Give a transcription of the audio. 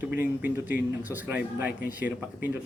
Tubiling pindutin ang subscribe, like, and share. Pakipindot.